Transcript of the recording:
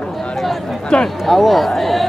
Don't. I will.